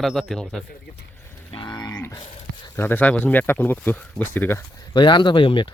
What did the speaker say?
जाते ना सारखं. तर आता साहेबासून मॅट टाकून बघतो बसतील का. भाई, आणजा भाई मॅट.